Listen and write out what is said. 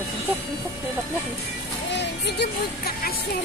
Sige, kakasya.